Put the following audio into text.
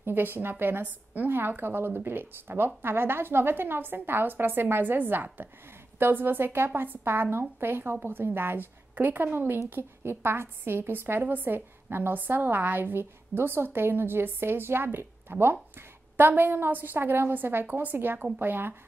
Investindo apenas R$ 1, que é o valor do bilhete, tá bom? Na verdade, 99 centavos para ser mais exata. Então, se você quer participar, não perca a oportunidade. Clica no link e participe. Espero você na nossa live do sorteio no dia 6 de abril, tá bom? Também no nosso Instagram você vai conseguir acompanhar.